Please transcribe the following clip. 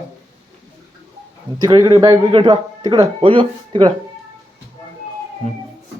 तिकडे इकडे बॅग इकडे ठेवा, तिकडं ओजो तिकडं.